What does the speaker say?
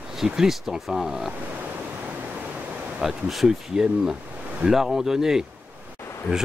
Cyclistes, enfin, à tous ceux qui aiment la randonnée.